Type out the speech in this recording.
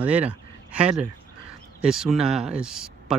Madera, heather. Es para